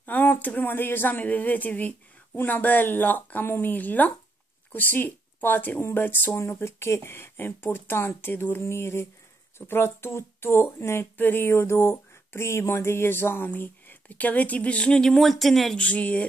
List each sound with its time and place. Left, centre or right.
0.0 s speech: left
6.3 s speech: left
11.1 s speech: left; by 15.8 s centre
15.8 s speech: left